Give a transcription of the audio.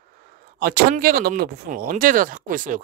아, 1000개가 넘는 부품을 언제 다 찾고 있어요.